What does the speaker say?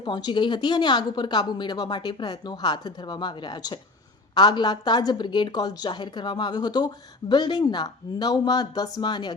પહોંચી ગઈ હતી અને આગ ઉપર કાબુ મેળવવા માટે પ્રયત્નો હાથ ધરવામાં આવી રહ્યા છે. આગ લાગતા જ બ્રિગેડ કોલ જાહેર કરવામાં આવ્યો હતો. બિલ્ડિંગના નવમા, 10મા અને